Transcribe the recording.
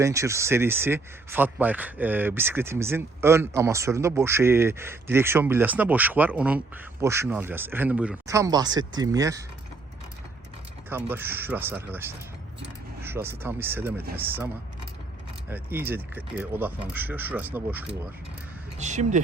Adventure serisi Fat Bike bisikletimizin ön amortisöründe direksiyon bilyasında boşluk var. Onun boşluğunu alacağız. Efendim buyurun. Tam bahsettiğim yer tam da şurası arkadaşlar. Şurası tam hissedemediniz siz ama evet, iyice odaklanmış. Şurasında boşluğu var. Şimdi.